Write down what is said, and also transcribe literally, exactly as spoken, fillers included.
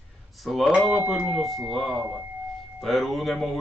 Слава Перуну, слава! Перуне.